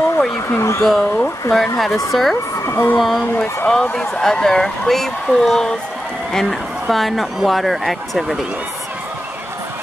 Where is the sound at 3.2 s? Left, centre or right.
Left.